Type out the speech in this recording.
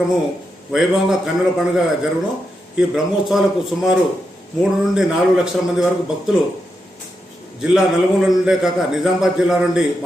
వైభవంగా కన్నుల పండుగ జరుగును. ఈ బ్రహ్మోత్సవాలకు సుమారు 3 నుండి 4 లక్షల మంది వరకు భక్తులు జిల్లా నలుమూలల నుండే కాక నిజామాబాద్ జిల్లా నుండి.